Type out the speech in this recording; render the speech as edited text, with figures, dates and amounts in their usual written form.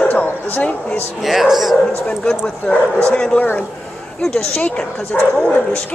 Isn't he? Yes. He's been good with his handler, and you're just shaking because it's cold and you're scared.